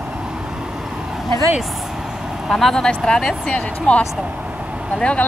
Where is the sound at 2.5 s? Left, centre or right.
Centre; by 4.0 s left.